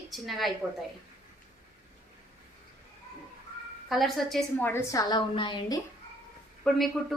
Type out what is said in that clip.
చిన్నగా అయిపోతాయి. కలర్స్ వచ్చేసి మోడల్స్ చాలా ఉన్నాయండి. ఇప్పుడు మీకు.